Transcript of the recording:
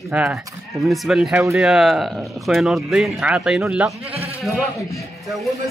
وبالنسبة للحولي يا خويا نور الدين عاطينو لا؟ لا باقي. حتى هو.